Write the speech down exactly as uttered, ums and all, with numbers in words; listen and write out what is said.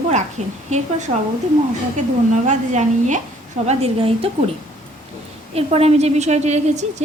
রাখেন। এরপর সভাপতি মহাশয়কে ধন্যবাদ জানিয়ে সভা দীর্ঘায়িত করি। এরপরে আমি যে বিষয়টি রেখেছি যে।